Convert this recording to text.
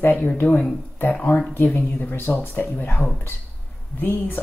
That you're doing that aren't giving you the results that you had hoped. These